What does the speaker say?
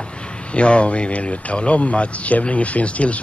Ja, vi vill ju tala om att Kävlinge finns till.